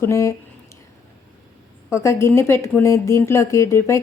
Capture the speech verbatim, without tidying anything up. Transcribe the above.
ఒక గిన్నె పెట్టుకుని దీంట్లోకి.